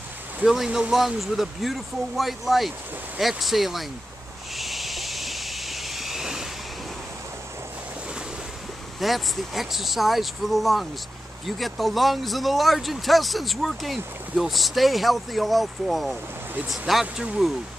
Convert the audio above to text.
Filling the lungs with a beautiful white light. Exhaling. That's the exercise for the lungs. If you get the lungs and the large intestines working, you'll stay healthy all fall. It's Dr. Wu.